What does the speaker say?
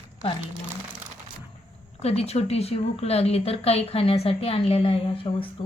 पार्ले म्हणून. कधी छोटीशी भूक लागली तर काही खाण्यासाठी आणलेल्या आहे अशा वस्तू.